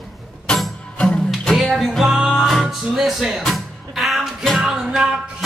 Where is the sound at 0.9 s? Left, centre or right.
Centre.